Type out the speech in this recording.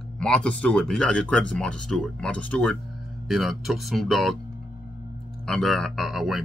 Martha Stewart, but you gotta give credit to Martha Stewart. Martha Stewart, you know, took Snoop Dogg under her wing.